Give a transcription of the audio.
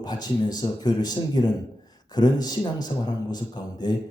바치면서 교회를 섬기는 그런 신앙생활하는 모습 가운데.